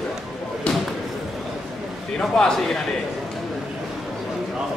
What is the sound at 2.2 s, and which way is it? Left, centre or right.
Speech, centre.